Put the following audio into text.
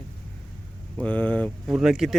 पूर्ण किती?